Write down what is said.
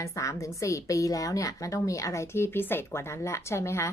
3-4 ปีแล้วเนี่ยมันต้องมีอะไรที่พิเศษกว่านั้นละใช่ไหมคะ